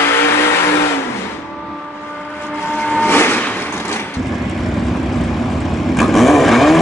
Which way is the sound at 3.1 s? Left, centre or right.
Left.